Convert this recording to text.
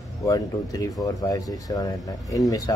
1 2 3 4 5 6 7 8 9। इन मिसाल।